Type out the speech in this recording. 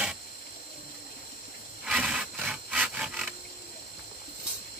(no speech)